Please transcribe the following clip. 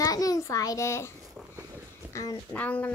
Inside it, and now I'm gonna.